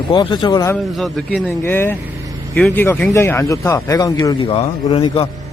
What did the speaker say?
고압 세척을 하면서 느끼는 게 기울기가 굉장히 안 좋다. 배관 기울기가. 그러니까.